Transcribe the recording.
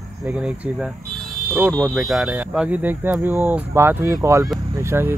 लेकिन एक चीज़ है, रोड बहुत बेकार है। बाकी देखते हैं, अभी वो बात हुई है कॉल पे मिश्रा जी।